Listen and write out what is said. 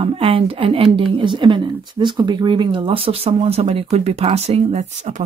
And an ending is imminent. This could be grieving the loss of someone. Somebody could be passing. That's a